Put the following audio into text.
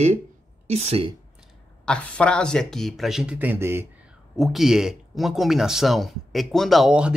e C. A frase aqui, para a gente entender o que é uma combinação, é quando a ordem